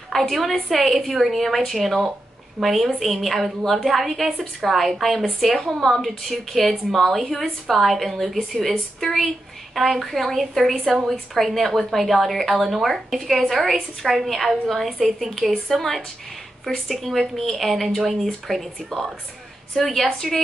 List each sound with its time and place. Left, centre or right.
0.1 s a woman's voice: centre
8.4 s a woman's voice: centre